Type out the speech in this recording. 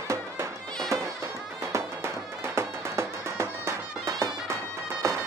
(no speech)